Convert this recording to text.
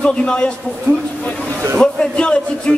Du mariage pour toutes reflète bien l'attitude.